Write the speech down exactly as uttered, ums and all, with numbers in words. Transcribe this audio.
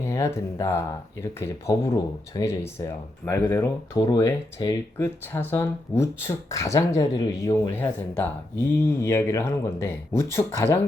된다, 이렇게 이제 법으로 정해져 있어요. 말 그대로 도로의 제일 끝 차선 우측 가장자리를 이용을 해야 된다, 이 이야기를 하는 건데, 우측 가장